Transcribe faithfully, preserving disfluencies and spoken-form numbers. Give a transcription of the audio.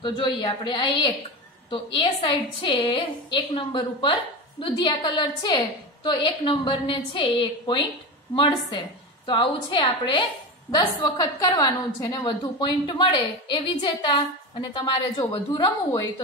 તો જોઈએ આપણે આ એક, તો એ સાઈડ છે એક નંબર ઉપર દુધિયા કલર છે, તો એક નંબરને છે એક પોઈન્ટ મળશે. તો આવું છે આપણે દસ વખત કરવાનું, જેને વધુ પોઈન્ટ મળે એ વિજેતા. અને તમારે જો વધુ રમવું હોય તો.